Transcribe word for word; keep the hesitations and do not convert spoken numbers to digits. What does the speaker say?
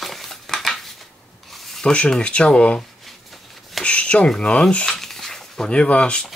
To się nie chciało ściągnąć, ponieważ